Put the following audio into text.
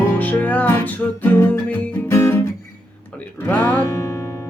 বসে আছো তুমি, মানে রাত।